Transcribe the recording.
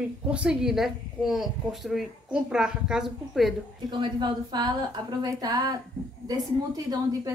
Conseguir, né, construir, comprar a casa pro Pedro. E como o Edivaldo fala, aproveitar desse multidão de